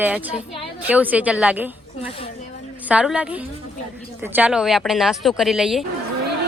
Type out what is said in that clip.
રહ્યા છે. કેવું સેજલ લાગે? સારું લાગે? તો ચાલો, હવે આપણે નાસ્તો કરી લઈએ.